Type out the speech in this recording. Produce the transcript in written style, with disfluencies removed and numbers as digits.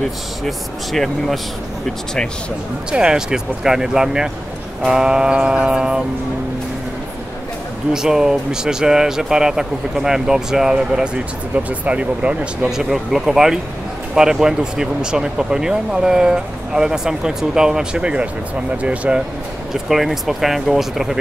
Jest przyjemność być częścią. Ciężkie spotkanie dla mnie. Dużo, myślę, że parę ataków wykonałem dobrze, ale Brazylijczycy dobrze stali w obronie, czy dobrze blokowali. Parę błędów niewymuszonych popełniłem, ale na samym końcu udało nam się wygrać, więc mam nadzieję, że w kolejnych spotkaniach dołożę trochę.